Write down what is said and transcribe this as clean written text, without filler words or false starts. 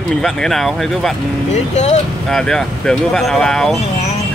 Mình vặn cái nào hay cứ vặn? Biết chứ. À thế à, tưởng cứ vặn ào ào.